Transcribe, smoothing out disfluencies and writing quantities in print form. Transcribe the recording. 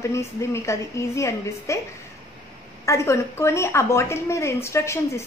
కంపెనీస్ది మీకు అది ఈజీ అనిపిస్తే అది కొనుక్కొని ఆ బాటిల్ మీద ఇన్స్ట్రక్షన్స్.